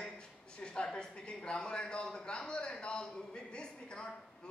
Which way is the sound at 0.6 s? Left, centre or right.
Centre.